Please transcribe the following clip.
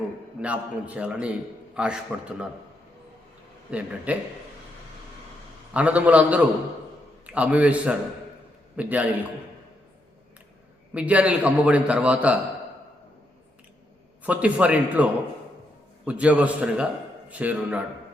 జ్ఞాపకం చేయాలని ఆశపడుతున్నాను. ఏంటంటే, అన్నదమ్ములందరూ అమ్మివేశారు మిద్యానీయులకు. మిద్యానీయులకు అమ్మబడిన తర్వాత పోతీఫర్ ఇంట్లో ఉద్యోగస్తునిగా చేరున్నాడు.